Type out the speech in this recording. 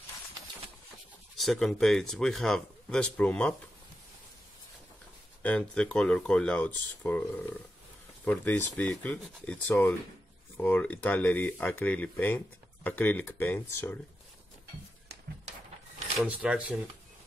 Second page, we have the sprue map and the color callouts for this vehicle. It's all for Italeri acrylic paint, sorry. Construction.